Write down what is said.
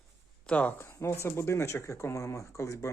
Так, ну це будиночок, в якому ми колись будемо.